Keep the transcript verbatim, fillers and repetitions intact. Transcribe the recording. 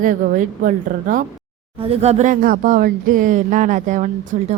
Wait பண்ணுறோம். அதுக்கப்புறம் எங்கள் அப்பா வந்துட்டு என்னென்ன தேவைன்னு சொல்லிட்டு.